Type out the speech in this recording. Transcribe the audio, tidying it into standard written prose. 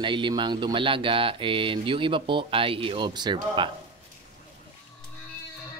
Ay limang dumalaga and yung iba po ay i-observe pa.